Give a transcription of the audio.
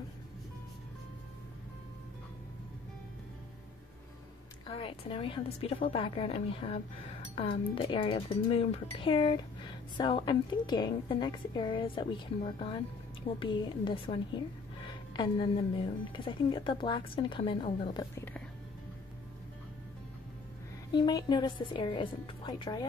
Alright, so now we have this beautiful background and we have the area of the moon prepared. So I'm thinking the next areas that we can work on will be this one here and then the moon, because I think that the black's going to come in a little bit later. You might notice this area isn't quite dry yet.